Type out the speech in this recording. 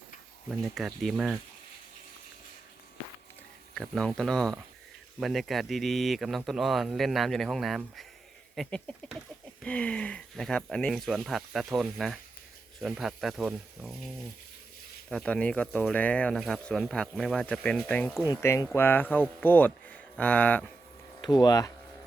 บรรยากาศดีมาก กับน้องต้นอ้อ บรรยากาศดีๆ กับน้องต้นอ้อเล่นน้ำอยู่ในห้องน้ำ นะครับ อันนี้สวนผักตาทนนะ สวนผักตาทนโอ้ ก็ตอนนี้ก็โตแล้วนะครับ สวนผักไม่ว่าจะเป็นแตงกุ้งแตงกวาข้าวโพด ถั่ว